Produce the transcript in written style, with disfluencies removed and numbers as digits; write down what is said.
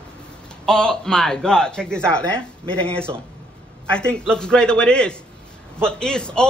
Oh my God, check this out, eh? Miren eso. I think looks great the way it is. But it's